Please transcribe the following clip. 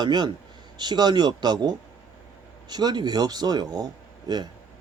하면 시간이 없다고? 시간이 왜 없어요? 예.